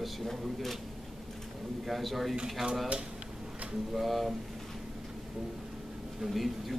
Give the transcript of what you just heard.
You know who the guys are you can count on, who need to do.